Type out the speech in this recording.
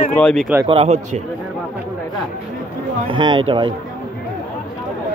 ক্রয় বিক্রয় করা হচ্ছে। হ্যাঁ এটা ভাই।